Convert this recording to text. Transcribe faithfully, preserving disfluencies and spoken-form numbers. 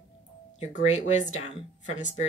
Your great wisdom from the spiritual.